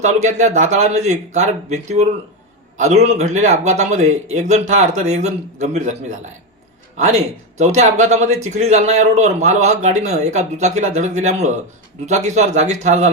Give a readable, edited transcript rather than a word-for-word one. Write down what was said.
तालुक्यातल्या दाताळा नजीक कार भिंतीवरून आदळून घडलेल्या अपघातामध्ये एक जण ठार तर एक जण गंभीर जखमी झाला आहे. आणि चौथ्या अपघातामध्ये चिखली जालना या रोडवर मालवाहक गाडीनं एका दुचाकीला धडक दिल्यामुळं दुचाकीस्वार जागीच ठार झाला.